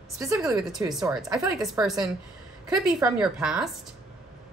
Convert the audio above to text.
Specifically with the Two of Swords. I feel like this person could be from your past.